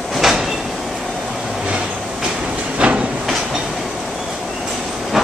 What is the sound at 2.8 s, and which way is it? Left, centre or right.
Train, right.